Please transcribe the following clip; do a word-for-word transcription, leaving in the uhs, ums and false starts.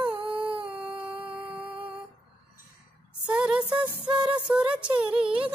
సరసస్వర సురచరి.